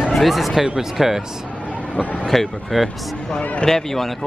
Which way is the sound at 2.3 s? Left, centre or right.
Centre.